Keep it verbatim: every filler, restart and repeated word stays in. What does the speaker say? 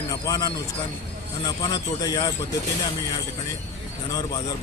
नफा ना नुकसान, नफा ना तोटा या पद्धतीने आम्ही या ठिकाणी जनावर बाजार.